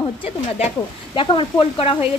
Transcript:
হচ্ছে, তোমরা দেখো। দেখো আমার ফোল্ড করা হয়ে গেছে।